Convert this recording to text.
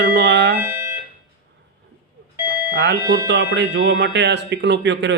આ હાલ પૂરતો આપણે જોવા માટે આ સ્પીકરનો ઉપયોગ કર્યો.